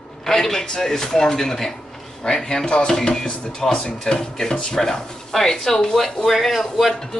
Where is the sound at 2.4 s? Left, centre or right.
Left.